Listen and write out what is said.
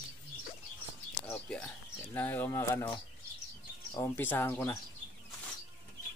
Opya. Yan lang ako mga kano. Umpisahan ko na.